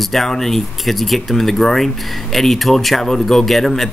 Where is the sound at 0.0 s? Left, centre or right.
Centre.